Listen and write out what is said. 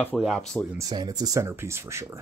Definitely absolutely insane. It's a centerpiece for sure.